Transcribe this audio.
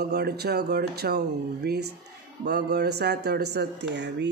બગડ છગડ 26, બગડ સાતડ 27.